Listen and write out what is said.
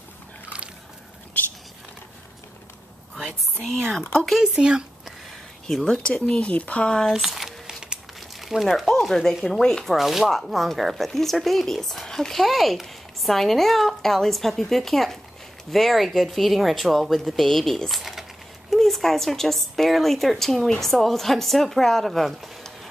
Oh, it's Sam. Okay, Sam. He looked at me, he paused. When they're older, they can wait for a lot longer, but these are babies. Okay, signing out. Allie's Puppy Boot Camp. Very good feeding ritual with the babies. And these guys are just barely 13 weeks old. I'm so proud of them.